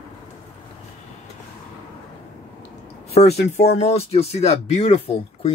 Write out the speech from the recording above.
First and foremost, you'll see that beautiful Queen